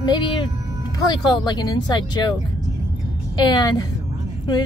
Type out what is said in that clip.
Maybe you'd probably call it like an inside joke. And we